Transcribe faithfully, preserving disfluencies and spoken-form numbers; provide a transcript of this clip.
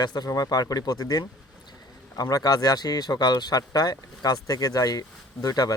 ব্যস্ত সময় পার করি প্রতিদিন। আমরা কাজে আসি সকাল সাতটায়, কাজ থেকে যাই দুইটা বাজে।